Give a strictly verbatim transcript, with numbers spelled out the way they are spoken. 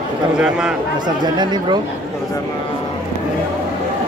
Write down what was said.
Sarjana. Sarjana nih bro. Sarjana.